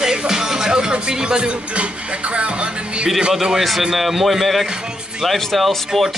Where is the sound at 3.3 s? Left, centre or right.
Centre.